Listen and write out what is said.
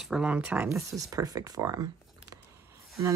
For a long time. This was perfect for him. And then